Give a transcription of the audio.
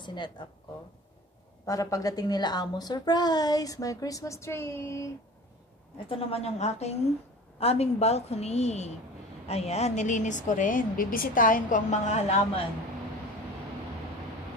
Sinet up ko. Para pagdating nila amo, surprise! My Christmas tree! Ito naman yung aming balcony. Ayan, nilinis ko rin. Bibisitahin ko ang mga halaman.